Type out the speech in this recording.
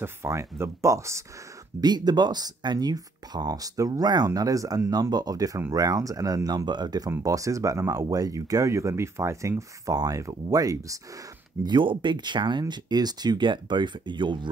To fight the boss. Beat the boss and you've passed the round. Now there's a number of different rounds and a number of different bosses, but no matter where you go, you're going to be fighting 5 waves. Your big challenge is to get both your